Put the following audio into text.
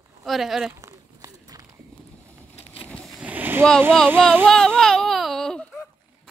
Ore, ore. Wow, wow, wow, wow, wow, wow.